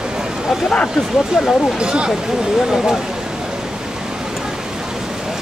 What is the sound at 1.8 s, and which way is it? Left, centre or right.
Speech, right.